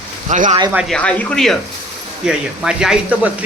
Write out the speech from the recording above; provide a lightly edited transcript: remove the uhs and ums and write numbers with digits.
अगं आई माझी, हा इकडे ये ये ये. माझी आई इथं बसली.